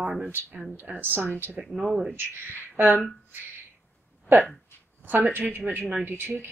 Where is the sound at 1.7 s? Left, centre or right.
Centre.